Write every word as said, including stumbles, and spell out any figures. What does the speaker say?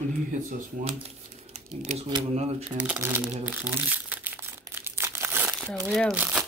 When he hits us one, I guess we have another chance for him to hit us one. So we have.